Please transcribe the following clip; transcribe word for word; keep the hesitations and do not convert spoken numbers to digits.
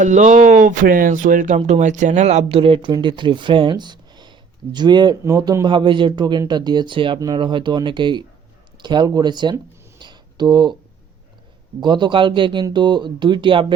Hello friends, welcome to my channel Abdul eight twenty three. Friends, জুয়ে নতুনভাবে যে টোকেনটা দিয়েছে, আপনারা হয়তো অনেকেই খেয়াল করেছেন। তো গতকালকে কিন্তু দুইটি আপডেট।